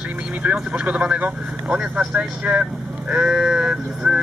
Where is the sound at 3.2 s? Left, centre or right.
Centre.